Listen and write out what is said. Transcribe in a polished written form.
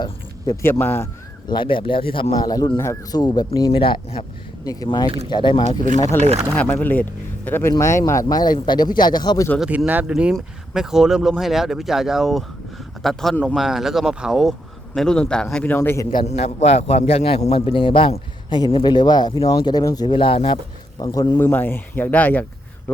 เปรียบเทียบมาหลายแบบแล้วที่ทำมาหลายรุ่นนะครับ สู้แบบนี้ไม่ได้นะครับ นี่คือไม้ที่พี่จ๋าได้มาคือเป็นไม้พะเลดนะครับไม้พะเลดแต่ถ้าเป็นไม้หมาดไม้อะไรแต่เดี๋ยวพี่จ๋าจะเข้าไปสวนกระถินนะเดี๋ยวนี้แมคโครเริ่มล้มให้แล้วเดี๋ยวพี่จ๋าจะเอา ตัดท่อนออกมา แล้วก็มาเผาในรุ่นต่างๆ ให้พี่น้องได้เห็นกันนะครับว่าความยากง่ายของมันเป็นยังไงบ้าง ให้เห็นกันไปเลยว่าพี่น้องจะได้ไม่ต้องเสียเวลานะครับ บางคนมือใหม่อยากได้อยาก